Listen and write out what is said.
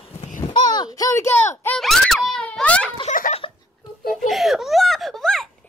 Oh, here we go. What? What?